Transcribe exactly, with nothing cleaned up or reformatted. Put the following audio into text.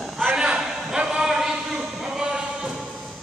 All right, now, one ball to each group. One ball to each group.